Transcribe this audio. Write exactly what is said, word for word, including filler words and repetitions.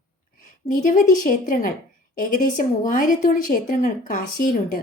നിരവധി ക്ഷേത്രങ്ങൾ, ഏകദേശം മൂവായിരത്തോളം ക്ഷേത്രങ്ങൾ കാശിയിലുണ്ട്.